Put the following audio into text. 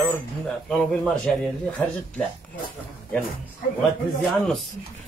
الطوموبيل marche arrière اللي خرجت لا، يلا وغتهزي على النص.